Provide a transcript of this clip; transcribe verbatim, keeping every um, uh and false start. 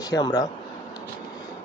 আমরা।